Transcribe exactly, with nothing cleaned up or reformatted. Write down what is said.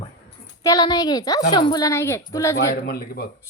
त्याला नाही घ्यायचं, शंभूला नाही घ्यायचं, तुलाच घ्यायचं. बाहेर म्हणलं की बघ.